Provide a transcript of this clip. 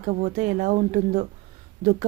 లేకపోతే ఎలా ఉంటుందో. దుఃఖ.